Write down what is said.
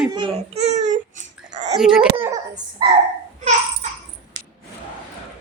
ఇప్పుడు హీటర్కి అయితే పెట్టేస్తాను.